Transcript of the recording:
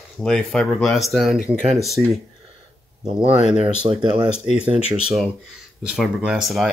Lay fiberglass down. You can kind of see the line there. It's like that last eighth inch or so is fiberglass that I